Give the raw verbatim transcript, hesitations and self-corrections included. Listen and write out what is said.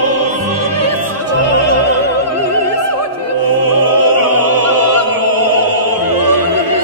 (no speech)